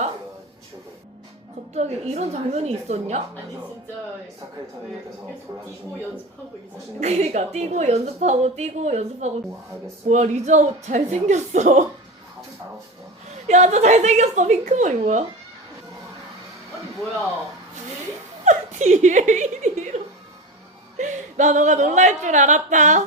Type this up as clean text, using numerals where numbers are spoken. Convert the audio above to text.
갑자기 이런 장면이 있었냐? 아니 진짜 스타 크리에이터님께서 계속 뛰고 연습하고 있어. 그러니까 뛰고 연습하고 뛰고 연습하고. 알겠어. 뭐야, 리즈아웃 잘생겼어. 잘하시다. 야, 저 잘생겼어. 핑크머리 뭐야? 아니 뭐야? DAD로. 나 너가 놀랄 줄 알았다.